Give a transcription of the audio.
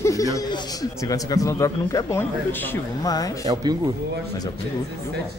Entendeu? 50-50 no drop nunca é bom em competitivo, mas... É o Pingu. Mas é o Pingu.